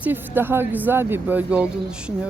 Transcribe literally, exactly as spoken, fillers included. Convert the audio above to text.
Daha güzel bir bölge olduğunu düşünüyorum.